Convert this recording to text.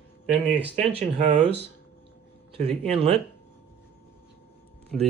Then the extension hose to the inlet. The